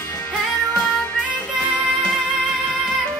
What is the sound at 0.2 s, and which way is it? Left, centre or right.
Music, centre.